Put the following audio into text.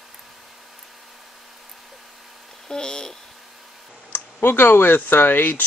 We'll go with H.